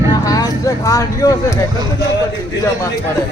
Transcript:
ખાંડ છે, ખાંડિયો છે, કઈ ખબર ન પડતી, બીજા માથ પડે.